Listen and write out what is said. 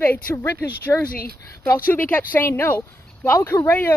to rip his jersey, but Altuve kept saying no. Why would Correa